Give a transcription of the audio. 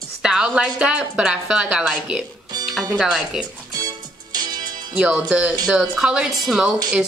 Styled like that, but I feel like I like it. I think I like it. Yo, the colored smoke is